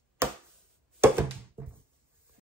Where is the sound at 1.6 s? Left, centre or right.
Right.